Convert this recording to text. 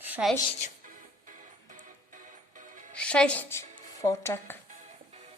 Sześć. Sześć foczek.